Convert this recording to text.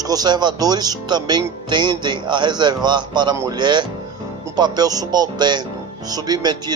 Os conservadores também tendem a reservar para a mulher um papel subalterno, submetida.